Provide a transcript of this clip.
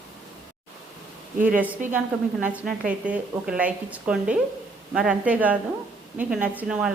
ఈ రెసిపీ కనుక మీకు నచ్చినట్లయితే ఒక లైక్ ఇచ్చుకోండి. మరి అంతేకాదు, మీకు నచ్చిన వాళ్ళ.